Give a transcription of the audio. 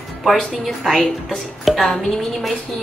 Pores ninyo tight, tapos mini-minimize niyo.